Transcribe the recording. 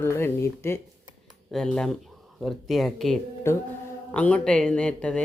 എണീറ്റ് ഇതെല്ലാം വൃത്തിയാക്കി ഇട്ടു. അങ്ങോട്ട് എഴുന്നേറ്റതേ.